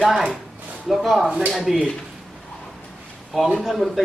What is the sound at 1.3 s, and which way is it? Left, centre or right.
Speech, centre.